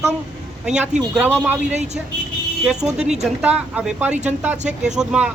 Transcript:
રકમ અહીંયાથી ઉઘરાવવામાં આવી રહી છે. કેશોદની જનતા, આ વેપારી જનતા છે, કેશોદમાં.